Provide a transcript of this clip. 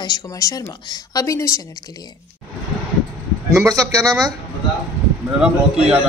राजकुमार शर्मा, अभी news channel के लिए। मेंबर साहब, क्या नाम है? मेरा नाम रॉकी यादव।